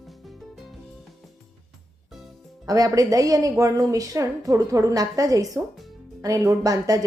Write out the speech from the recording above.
હવે આપણે દહીં અને ગોળનું મિશ્રણ થોડું થોડું નાખતા જઈશું અને લોટ બાંધતા.